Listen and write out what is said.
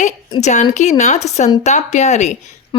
જાનકીનાથ સંતાપ્યા રે.